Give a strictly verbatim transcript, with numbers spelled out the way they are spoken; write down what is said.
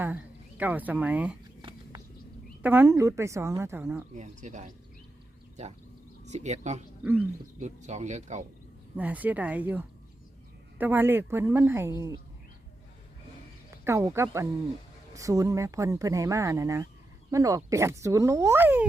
เก้าสมัย แต่มันหลุดไปสองเนาะเถ่าเนาะ เมียนเสียดายจากสิบเอ็ดเนาะ อืม หลุดสองเหลือเก่า น่าเสียดายอยู่ แต่ว่าเลขเพิ่นมันให้เก้ากับอันศูนย์แหมเพิ่นเพิ่นให้มาน่ะนะมันออกแปดศูนย์โอ้ย